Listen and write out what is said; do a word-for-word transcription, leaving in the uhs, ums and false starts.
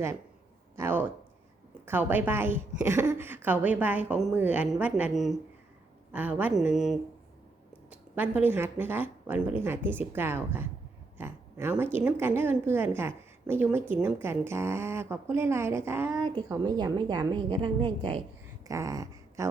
อนๆ เขา เขาบายบาย เขาบายบายของมืออันวันอัน อ่าวัน วันพฤหัสนะคะ วันพฤหัสที่สิบเก้าค่ะค่ะ เอามากินน้ำกันได้เพื่อนๆค่ะ มาอยู่มากินน้ำกันค่ะ ขอบคุณหลายๆนะคะ ที่เขาไม่ยามไม่ยามไม่ให้กำลังแรงใจค่ะ